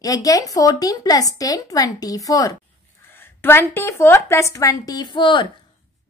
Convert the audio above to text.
Again 14 plus 10, 24. 24 plus 24.